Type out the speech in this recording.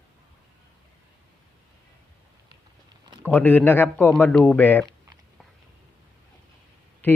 ก่อนอื่นนะครับก็มาดูแบบ ที่